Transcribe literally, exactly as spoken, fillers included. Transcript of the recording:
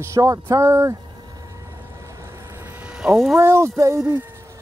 Sharp turn. On rails, baby.